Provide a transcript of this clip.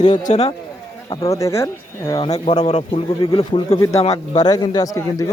হচ্ছে না। আপনারা দেখেন অনেক বড় বড় ফুলকপিগুলো, ফুলকপির দাম একবারে কিন্তু আজকে কিন্তু।